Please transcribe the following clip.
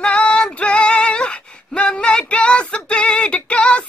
안 돼. 넌 내 가슴 뛰게 가슴.